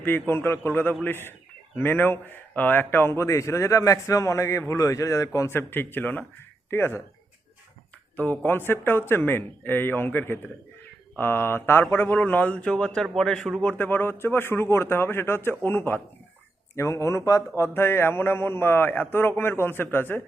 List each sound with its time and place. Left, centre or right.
0.0 s a man's voice: left
5.5 s a man's voice: left
8.1 s a man's voice: left; by 13.5 s centre
13.6 s a man's voice: left
16.7 s speech: left
17.6 s a man's voice: left